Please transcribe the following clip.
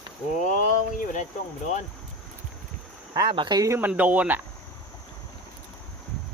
โอ้ มึงอยู่ได้จ้องบ่โดน ฮะ บ่ใค่หื้อมันโดนอะ